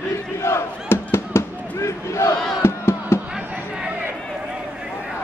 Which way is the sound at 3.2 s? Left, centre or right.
Centre.